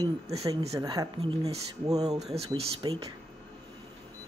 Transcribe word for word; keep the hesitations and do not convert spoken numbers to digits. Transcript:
The things that are happening in this world as we speak.